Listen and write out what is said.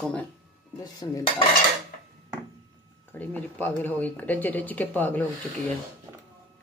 मैं बिस्मिल्लाह। कढ़ी मेरी पागल हो गई, रिज रिज के पागल हो चुकी है।